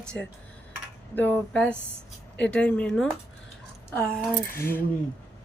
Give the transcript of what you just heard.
আছে। তো ব্যাস, এটাই মেনু। আর।